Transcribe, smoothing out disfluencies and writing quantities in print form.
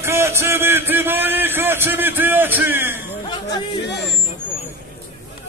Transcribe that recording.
Ko će biti bolji, ko će biti jači?